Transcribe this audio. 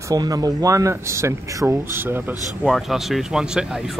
Form number 1, Central Service, Waratah Series 1 set A5.